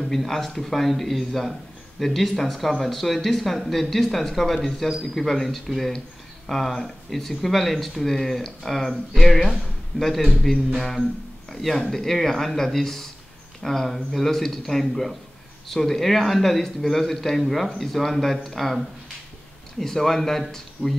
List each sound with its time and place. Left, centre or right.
0.0 s speech: centre
20.8 s speech: left